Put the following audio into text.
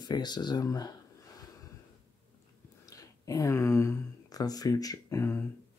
Faces him in the future. In.